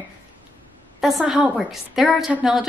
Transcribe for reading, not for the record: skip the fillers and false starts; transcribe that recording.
That's not how it works. There are technologists.